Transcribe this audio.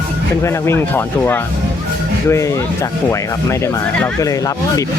เพื่อนๆนักวิ่งถอนตัว ด้วยจากป่วยครับไม่ได้มา เราก็เลยรับ bib.